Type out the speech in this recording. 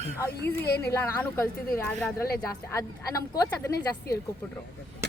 Easy ಏನಿಲ್ಲ, ನಾನು ಕಲ್ತಿದ್ದೀನಿ. ಆದರೆ ಅದರಲ್ಲೇ ಜಾಸ್ತಿ ಅದು ನಮ್ಮ ಕೋಚ್ ಅದನ್ನೇ ಜಾಸ್ತಿ ಹೇಳ್ಕೊಟ್ಬಿಟ್ರು.